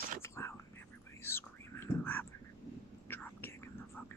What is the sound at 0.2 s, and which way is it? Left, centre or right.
Whispering, centre.